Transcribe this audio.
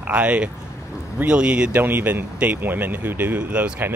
I really don't even date women who do those kind